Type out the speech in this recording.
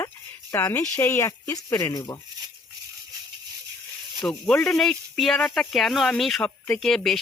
তা আমি সেই এক পিস পেরে নেব। তো গোল্ডেন এইট পেয়ারাটা কেন আমি সব থেকে বেশি